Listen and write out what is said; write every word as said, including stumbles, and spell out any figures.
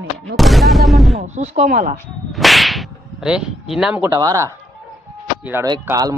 నువ్వు కొట్లాడదామంటున్నావు, చూసుకోమలా. అరే ఇన్ని అమ్ముకుంటావారా? ఈడ కాలు.